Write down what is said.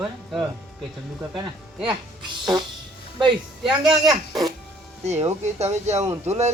હા. કે ચંદુ કાકા ને એ બસ ત્યાં ગયા ગયા. તે એવું કે તમે જ્યાં ઊંધું લઈ.